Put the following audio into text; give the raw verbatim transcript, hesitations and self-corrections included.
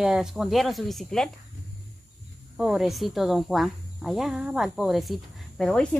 Escondieron su bicicleta. Pobrecito don Juan. Allá va el pobrecito. Pero hoy sí.